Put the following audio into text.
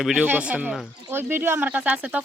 Video করছেন না? ওই ভিডিও আমার কাছে আছে। তখন।